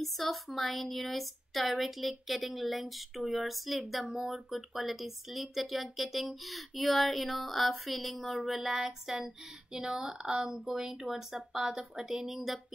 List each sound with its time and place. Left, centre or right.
0.0 s a woman's voice: centre